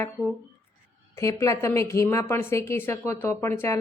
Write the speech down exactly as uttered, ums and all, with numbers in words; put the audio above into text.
રાખવું. થેપલા તમે ઘીમાં પણ શેકી શકો તો પણ ચાલે.